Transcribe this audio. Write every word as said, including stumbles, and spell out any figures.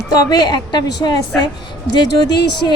তবে একটা বিষয় আছে যে যদি সে।